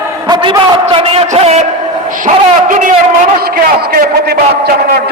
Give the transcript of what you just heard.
প্রতিবাদ জানিয়েছে, সারা দুনিয়ার মানুষকে আজকে প্রতিবাদ জানানোর।